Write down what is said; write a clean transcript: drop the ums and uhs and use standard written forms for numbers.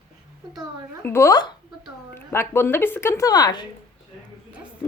Bu doğru. Bu? Bu doğru. Bak bunda bir sıkıntı var.